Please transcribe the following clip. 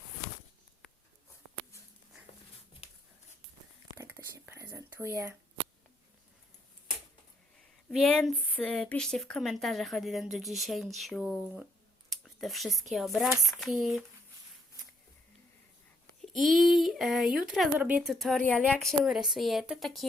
Tak to się prezentuje. Więc piszcie w komentarzach od 1 do 10 te wszystkie obrazki. I jutro zrobię tutorial, jak się rysuje te takie.